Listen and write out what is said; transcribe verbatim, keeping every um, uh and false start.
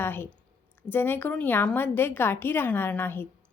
आहे, जेणेकरून यामध्ये गाठी राहणार नाहीत.